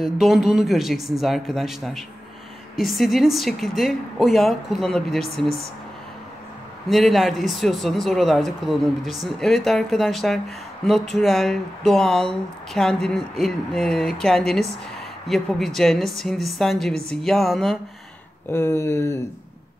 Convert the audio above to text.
Donduğunu göreceksiniz arkadaşlar. İstediğiniz şekilde o yağı kullanabilirsiniz. Nerelerde istiyorsanız oralarda kullanabilirsiniz. Evet arkadaşlar, natürel, doğal, kendiniz yapabileceğiniz Hindistan cevizi yağını.